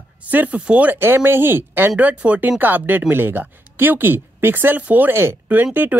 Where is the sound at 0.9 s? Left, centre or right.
Right.